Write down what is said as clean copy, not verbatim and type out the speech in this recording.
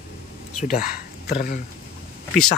Sudah terpisah.